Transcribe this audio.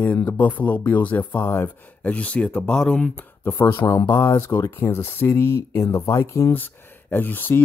And the Buffalo Bills at 5. As you see at the bottom, the first round byes go to Kansas City and the Vikings. As you see,